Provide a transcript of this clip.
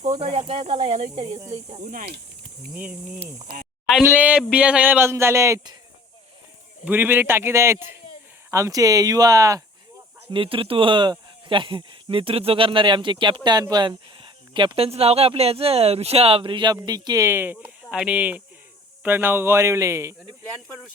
एका एकाला याला विचार, यसला विचार. फायनली बिया सगळ्या बाजून झाल्या आहेत, भुरी बिरी टाकीत आहेत. आमचे युवा नेतृत्व, काय नेतृत्व करणारे आमचे कॅप्टन पण. कॅप्टनचं नाव काय आपल्या याचं? ऋषभ, ऋषभ डीके आणि प्रणव गोरिवले.